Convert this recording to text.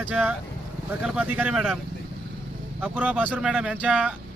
प्रकल्प अधिकारी madam Apurva बासूर madam यांच्या.